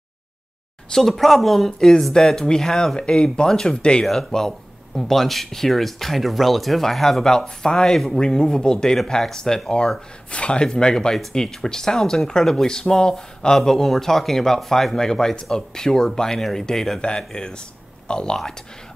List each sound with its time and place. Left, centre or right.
0.9 s speech: centre
4.0 s speech: centre